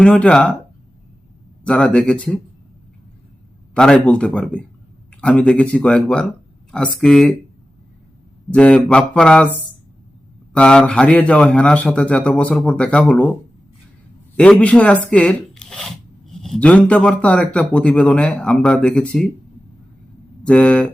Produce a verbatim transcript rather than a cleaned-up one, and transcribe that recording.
অভিনয়টা যারা দেখেছে তারাই বলতে পারবে। আমি দেখেছি কয়েকবার। আজকে যে বাপ্পারাজ তার হারিয়ে যাওয়া হেনার সাথে যে এত বছর পর দেখা হলো, এই বিষয়ে আজকের জয়ন্তা বার্তার একটা প্রতিবেদনে আমরা দেখেছি যে।